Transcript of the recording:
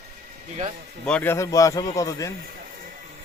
বট গাছের বয়স হবে কতদিন?